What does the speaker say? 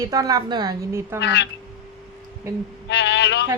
ต้อนรับเนอะยินดีต้อนรับ เป็น ลอง